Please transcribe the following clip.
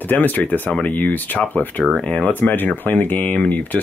To demonstrate this, I'm going to use Choplifter, and let's imagine you're playing the game and you've just